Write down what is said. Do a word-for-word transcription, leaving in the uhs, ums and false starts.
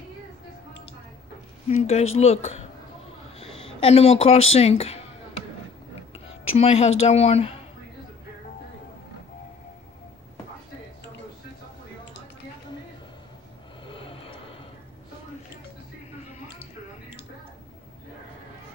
You guys, look. Animal Crossing. Chimay has that one.